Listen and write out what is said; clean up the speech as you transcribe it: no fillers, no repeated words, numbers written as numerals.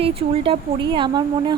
এই চুলটা পরিয়ে আমার মনে।